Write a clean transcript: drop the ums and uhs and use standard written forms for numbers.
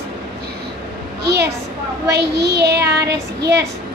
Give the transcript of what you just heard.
Years, YEARS, years.